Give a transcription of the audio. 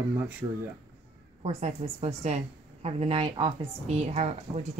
I'm not sure yet. Forsythe was supposed to have the night off his feet. What do you